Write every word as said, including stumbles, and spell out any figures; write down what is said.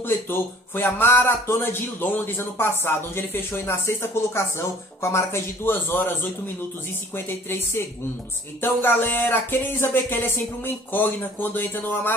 Completou foi a Maratona de Londres ano passado, onde ele fechou aí na sexta colocação com a marca de duas horas, oito minutos e cinquenta e três segundos. Então, galera, Kenenisa Bekele é sempre uma incógnita quando entra numa maratona.